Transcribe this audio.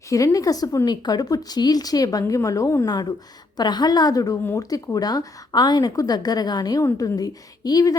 హిరణ్యకశిపుణ్ణి కడుపు చీల్చే భంగిమలో ఉన్నాడు. ప్రహ్లాదుడు మూర్తి కూడా ఆయనకు దగ్గరగానే ఉంటుంది. ఈ విధంగా.